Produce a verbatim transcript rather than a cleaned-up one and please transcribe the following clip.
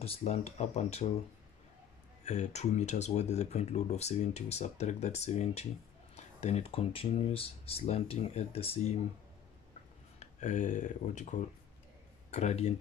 To slant up until uh, two meters where there's a point load of seventy. We subtract that seventy, then it continues slanting at the same uh, what you call gradient.